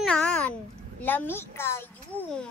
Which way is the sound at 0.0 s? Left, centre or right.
Centre.